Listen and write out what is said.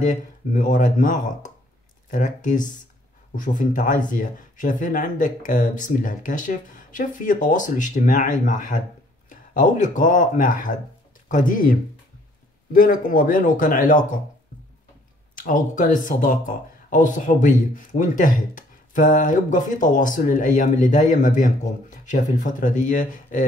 من ورا دماغك، ركز وشوف انت عايز إيه. شايفين عندك بسم الله الكاشف، شايف في تواصل اجتماعي مع حد أو لقاء مع حد قديم بينكم وبينه، كان علاقة أو كانت صداقة أو صحوبية وانتهت، فيبقى في تواصل الأيام اللي دايما ما بينكم. شايف الفترة دي.